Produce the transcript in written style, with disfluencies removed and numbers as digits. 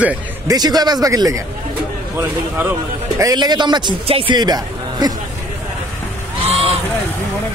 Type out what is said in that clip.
দেশি কয় বাস বাকির লেগে? এই লেগে তো আমরা চাইছি এইটা।